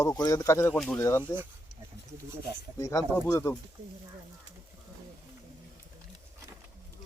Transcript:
করে এখান থেকে কাছে না কোন দূরে এখান থেকে? এখান থেকে দূরে রাস্তা। এখান থেকে দূরে তো।